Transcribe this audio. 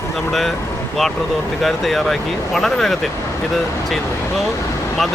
നമ്മുടെ വാട്ടർ അതോറിറ്റിക്കാർ തയ്യാറാക്കി വളരെ വേഗത്തിൽ ഇത് ചെയ്യുന്നത്. ഇപ്പോൾ.